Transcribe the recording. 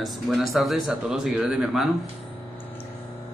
Buenas tardes a todos los seguidores de mi hermano.